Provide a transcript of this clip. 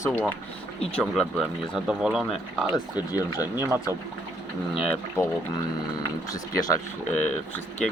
Zepsuło i ciągle byłem niezadowolony, ale stwierdziłem, że nie ma co przyspieszać wszystkiego.